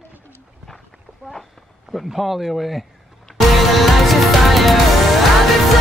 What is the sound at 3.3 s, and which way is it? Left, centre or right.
Music, centre.